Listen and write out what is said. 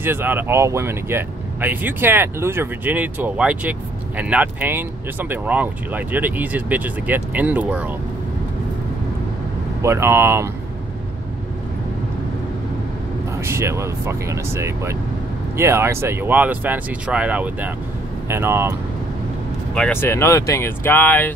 Easiest out of all women to get. Like, if you can't lose your virginity to a white chick and not pain, there's something wrong with you. Like, you're the easiest bitches to get in the world. But, oh shit, what was I fucking gonna say? But yeah, like I said, your wildest fantasy, try it out with them. And, like I said, another thing is, guys,